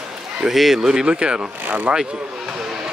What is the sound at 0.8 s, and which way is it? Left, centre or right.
Speech, centre.